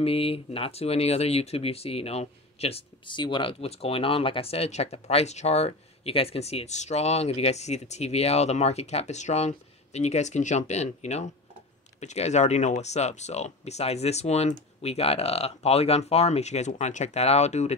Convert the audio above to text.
Me, not to any other YouTube you see, you know, just see what's going on. Like I said, check the price chart. You guys can see it's strong. If you guys see the TVL, the market cap is strong, then you guys can jump in, you know. But you guys already know what's up. So besides this one, we got Polygon Farm. Make sure you guys want to check that out, dude.